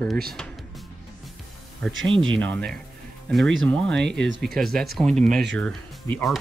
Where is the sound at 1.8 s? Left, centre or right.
Centre.